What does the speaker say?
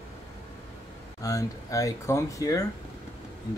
And I come here in